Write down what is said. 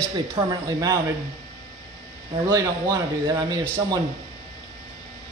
Basically permanently mounted. And I really don't want to do that. I mean, if someone